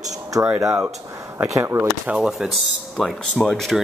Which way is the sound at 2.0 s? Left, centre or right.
Centre.